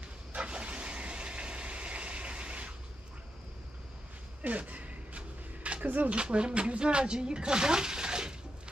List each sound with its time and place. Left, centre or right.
0.4 s vehicle: right
4.4 s a sound: right
5.9 s speech: right
6.1 s speech: right